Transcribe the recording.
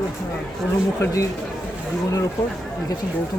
প্রণব মুখার্জির জীবনের ওপর লিখেছেন গৌতম।